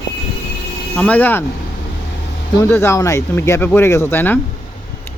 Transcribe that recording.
Amazon, তুমি তো যাও নাই, তুমি গ্যাপে পড়ে গেছো, তাই না?